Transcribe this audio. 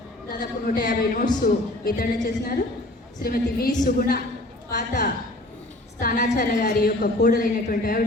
దాదాపు 150 నోట్స్ వితరణ చేసినారు. శ్రీమతి వి సుగుణ, పాత స్థానాచార్య గారి యొక్క కోడలైనటువంటి ఆవిడ.